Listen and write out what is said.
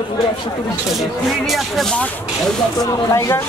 3D আছে, বাঘ, tiger.